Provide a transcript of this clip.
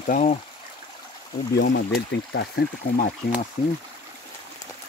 Então, o bioma dele tem que estar sempre com o matinho assim.